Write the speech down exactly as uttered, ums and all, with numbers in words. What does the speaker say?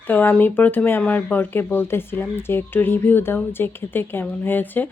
তো আমি প্রথমে আমার বরকে বলতেছিলাম যে একটু রিভিউ দাও যে খেতে কেমন হয়েছে।